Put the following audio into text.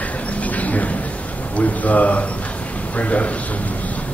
With Brenda Epperson's.